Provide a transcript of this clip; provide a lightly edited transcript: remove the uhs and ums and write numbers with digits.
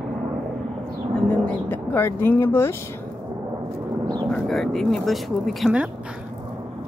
And then the gardenia bush. Our gardenia bush will be coming up.